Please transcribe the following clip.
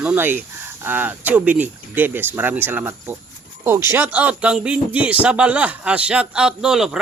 Nunay Chubini Debes. Maraming salamat po. Og shout out kang Benji Sabala. Shout out dolo.